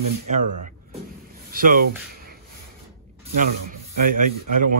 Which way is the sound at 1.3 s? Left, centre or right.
Right.